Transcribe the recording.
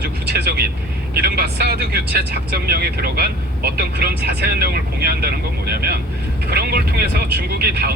구체적인 이른바 사드 교체 작전명이 들어간 어떤 그런 자세한 내용을 공유한다는 건 뭐냐면 그런 걸 통해서 중국이 다음.